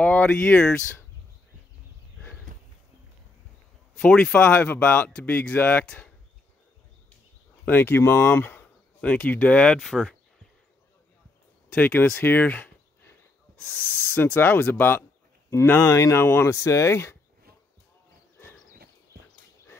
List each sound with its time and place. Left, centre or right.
0.0 s speech: centre
4.0 s speech: centre
7.6 s speech: left; by 10.1 s centre
11.7 s speech: centre
15.9 s speech: left
16.5 s speech: left